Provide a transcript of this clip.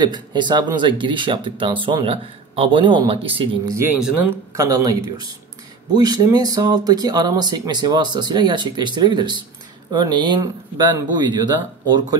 Hesabınıza giriş yaptıktan sonra abone olmak istediğimiz yayıncının kanalına gidiyoruz. Bu işlemi sağ alttaki arama sekmesi vasıtasıyla gerçekleştirebiliriz. Örneğin ben bu videoda Orko